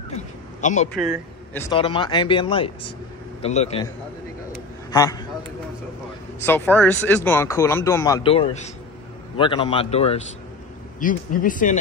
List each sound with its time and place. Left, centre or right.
0.1 s a sound: centre
0.9 s a man's voice: centre
1.7 s speech: centre
4.9 s speech: centre
6.4 s speech: centre; by 11.8 s left